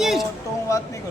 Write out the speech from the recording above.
તો હું વાત નહીં કરું.